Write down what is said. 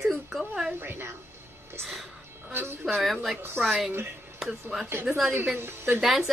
Too good. Right now. This time. I'm sorry, I'm like crying just watching. There's not even the dance.